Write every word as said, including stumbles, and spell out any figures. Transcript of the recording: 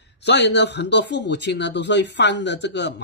所以呢，很多父母亲呢都会犯的这个。